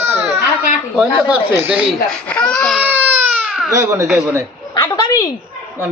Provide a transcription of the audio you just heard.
কইতে পারছে দেখি। যাইব না, যাইব না। আটু কাবি।